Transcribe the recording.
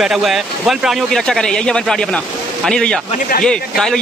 बैठा हुआ है, वन प्राणियों की रक्षा करें, यही है वन प्राणी अपना। अनिल भैया, ये साहिल।